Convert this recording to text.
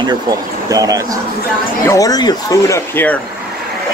Wonderful donuts. You order your food up here.